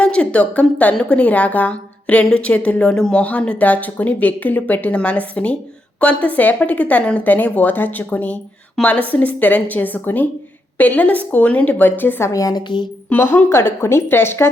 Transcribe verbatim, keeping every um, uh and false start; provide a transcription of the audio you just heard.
దుఃఖం తన్నుకుని రాగా రెండు చేతుల్లోనూ మొహాన్ని దాచుకుని వెక్కిళ్ళు పెట్టిన మనస్విని కొంతసేపటికి తనను తనే ఓదార్చుకుని మనసుని స్థిరం చేసుకుని పిల్లలు స్కూల్ నుండి వచ్చే సమయానికి మొహం కడుక్కుని ఫ్రెష్గా.